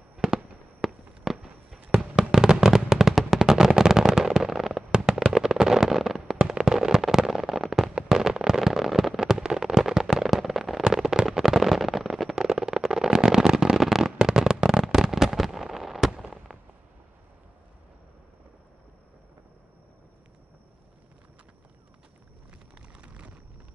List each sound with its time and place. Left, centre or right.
0.2 s fireworks: centre
4.9 s fireworks: centre
10.8 s firecracker: centre
12.4 s fireworks: centre
22.9 s a sound: right